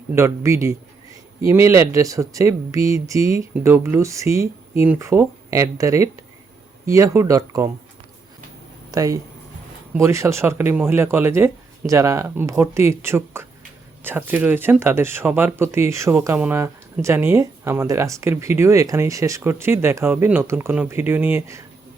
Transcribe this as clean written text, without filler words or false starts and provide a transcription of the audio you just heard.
.bd। Email address হচ্ছে bgwcinfo@yahoo.com। তাই বরিশাল সরকারি মহিলা কলেজে যারা ভর্তি ইচ্ছুক ছাত্রী রয়েছেন, তাদের সবার প্রতি শুভকামনা জানিয়ে আমাদের আজকের ভিডিও এখানেই শেষ করছি। দেখা হবে নতুন কোনো ভিডিও নিয়ে।